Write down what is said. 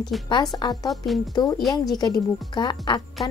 Kipas atau pintu yang jika dibuka akan